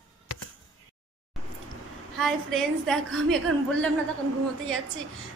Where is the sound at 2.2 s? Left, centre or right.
Centre.